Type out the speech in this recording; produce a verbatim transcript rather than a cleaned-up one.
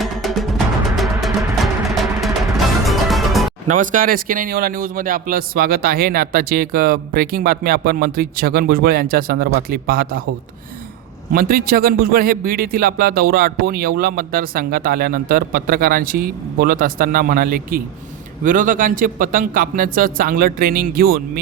नमस्कार, S K nine Yeola न्यूजमध्ये आपलं स्वागत आहे आणि आत्ताची एक ब्रेकिंग बातमी आपण मंत्री छगन भुजबळ यांच्या संदर्भातली पाहत आहोत. मंत्री छगन भुजबळ हे बीड येथील आपला दौरा आटपून येवला मतदारसंघात आल्यानंतर पत्रकारांशी बोलत असताना म्हणाले की, विरोधकांचे पतंग कापण्याचं चांगलं ट्रेनिंग घेऊन मी.